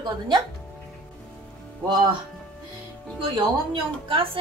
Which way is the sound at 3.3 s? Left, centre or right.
Right.